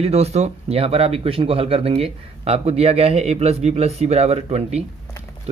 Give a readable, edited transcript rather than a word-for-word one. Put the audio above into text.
चलिए दोस्तों, यहाँ पर आप इक्वेशन को हल कर देंगे। आपको दिया गया है a plus b plus c बराबर 20। तो